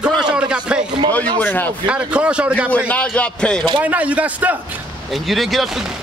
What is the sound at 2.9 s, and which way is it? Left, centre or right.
Speech, centre.